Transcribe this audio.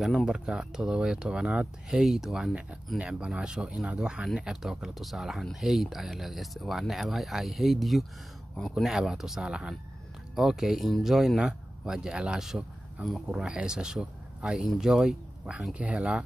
Nambarka 17aad, hate waa necbanaasho, inaad waxaa necebta oo kale. Tusaale ahaan, hate ayaa leedahay, waa necebahay. I hate you, waan ku necebaa tusaale ahaan. Okay, enjoyna waa jeclaasho ama ku raaxaysasho. I enjoy, waxaan ka helaa.